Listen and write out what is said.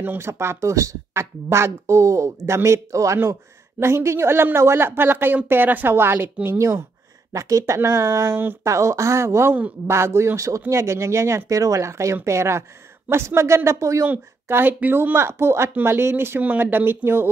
Ganong sapatos at bag o damit o ano, na hindi nyo alam na wala pala kayong pera sa wallet ninyo. Nakita ng tao, ah, wow, bago yung suot niya, ganyan, ganyan, pero wala kayong pera. Mas maganda po yung kahit luma po at malinis yung mga damit nyo.